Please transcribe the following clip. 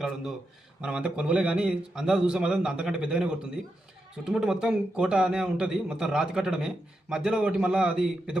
ఉందో మనం అంత కొలవలే కానీ అందాజు చూస్తే మాత్రం అంతకంటే పెద్దగానే కొడుతుంది. చుట్టుముట్టు మొత్తం కోట అనే ఉంటుంది, మొత్తం రాతి కట్టడమే. మధ్యలో ఒకటి మళ్ళీ అది పెద్ద.